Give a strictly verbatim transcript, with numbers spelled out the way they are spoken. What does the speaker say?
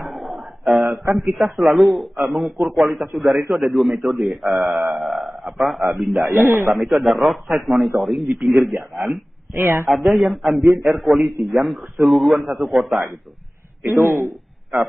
Uh, kan kita selalu uh, mengukur kualitas udara itu ada dua metode, uh, apa, uh, Binda. Yang Hmm. pertama itu ada roadside monitoring di pinggir jalan. Iya. Ada yang ambient air quality yang keseluruhan satu kota gitu. Itu Hmm. uh,